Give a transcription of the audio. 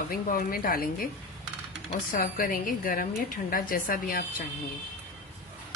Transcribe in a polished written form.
Serving bowl में डालेंगे और सर्व करेंगे, गरम या ठंडा जैसा भी आप चाहेंगे।